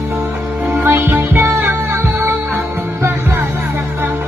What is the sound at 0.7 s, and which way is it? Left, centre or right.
Music, right.